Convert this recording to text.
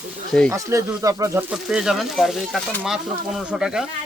সেই। আসলে দ্রুত আপনারা ঝটপট পেয়ে যাবেন। বারবি কাতান মাত্র 1500 টাকা।